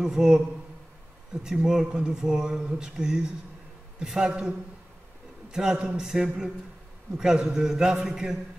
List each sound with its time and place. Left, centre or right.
0.0 s speech: centre
1.4 s speech: centre